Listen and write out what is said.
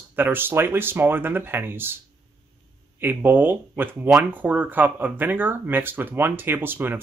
that are slightly smaller than the pennies, a bowl with 1/4 cup of vinegar mixed with 1 tablespoon of